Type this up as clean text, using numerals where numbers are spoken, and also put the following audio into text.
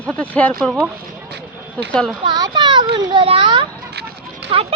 সাথে শেয়ার করব। তো চলো। টাটা বন্ধুরা।